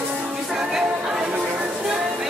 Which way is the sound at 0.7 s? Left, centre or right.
Centre.